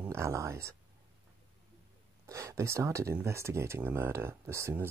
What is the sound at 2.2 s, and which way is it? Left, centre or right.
Speech, right.